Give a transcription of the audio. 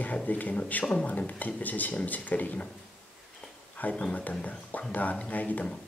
ꯍꯥꯏꯕꯗꯤ ꯀꯩꯅꯣ? ꯏꯁꯣꯔ ꯃꯥꯂꯦꯝ ꯄ꯭ꯔꯤꯊꯤꯕꯤ ꯑꯁꯤ ꯁꯦꯝꯕꯁꯤ ꯀꯔꯤꯒꯤꯅꯣ ꯍꯥꯏꯕ ꯃꯇꯝꯗ, ꯈꯨꯟꯗꯥꯅꯤꯡꯉꯥꯏꯒꯤꯗꯃꯛ꯫